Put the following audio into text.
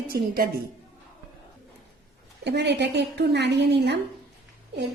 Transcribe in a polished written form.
চিনিটা দিই। এবার এটাকে একটু নাড়িয়ে নিলাম।